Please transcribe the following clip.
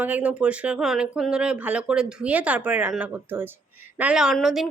আমাকে একদম পরিষ্কার করে অনেকক্ষণ ধরে ভালো করে ধুয়ে তারপরে রান্না করতে হয়েছে, নাহলে অন্যদিন।